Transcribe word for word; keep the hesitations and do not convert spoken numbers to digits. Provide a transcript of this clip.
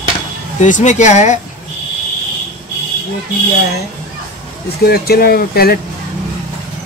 तो इसमें क्या है, ये टीवी आया है, इसको एक्चुअली में पहले।